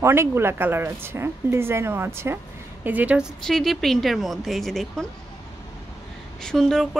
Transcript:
অনেকগুলা কালার আছে, ডিজাইনও আছে। এই যেটা হচ্ছে 3D প্রিন্টের মধ্যে, এই যে দেখুন সুন্দর।